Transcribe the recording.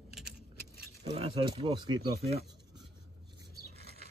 Alright, so it's well skipped off now.